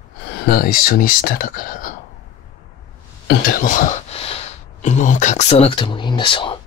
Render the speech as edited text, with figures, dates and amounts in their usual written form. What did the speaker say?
内緒にしてたから。でも、もう隠さなくてもいいんでしょ。